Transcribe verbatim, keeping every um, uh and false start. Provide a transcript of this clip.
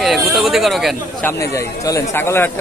গুতাগুতি করো কেন, সামনে যাই চলেন ছাগলের হাটটা।